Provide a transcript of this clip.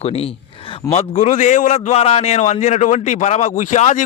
మద్గురుదేవుల ద్వారా నేను అందినటువంటి పరమ గుహ్యాది.